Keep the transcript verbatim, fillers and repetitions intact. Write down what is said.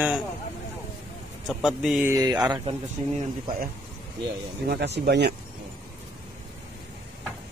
Cepat diarahkan ke sini nanti, Pak, ya. Iya, iya. Terima kasih banyak.